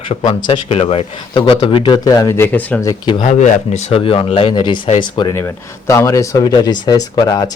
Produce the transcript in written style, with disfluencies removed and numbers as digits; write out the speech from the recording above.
150 kilobyte. তো গত ভিডিওতে আমি দেখেছিলাম যে কিভাবে আপনি ছবি অনলাইনে রিসাইজ করে নেবেন। তো আমার এই ছবিটা রিসাইজ করা আছে।